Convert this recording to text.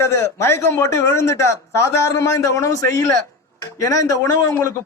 மயக்கம் போட்டு விழுந்துட்டார். சாதாரணமா இந்த உணவு செய்யல. ஏன்னா இந்த உணவு உங்களுக்கு.